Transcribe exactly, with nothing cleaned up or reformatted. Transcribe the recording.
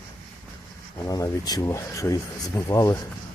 Вона навіть чула, що їх збивали.